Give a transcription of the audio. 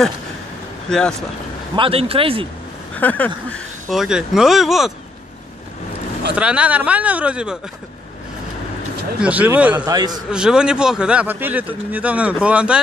Ясно. Made in crazy. Окей. Ну и вот. Страна нормальная вроде бы. Живу неплохо, да, попили тут недавно Балантайнс.